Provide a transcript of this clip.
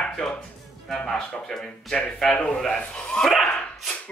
Nem más kapja, mint Jennifer Lawrence.